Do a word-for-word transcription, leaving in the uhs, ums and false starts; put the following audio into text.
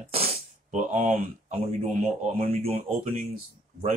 But um, I'm gonna be doing more. I'm gonna be doing openings regularly.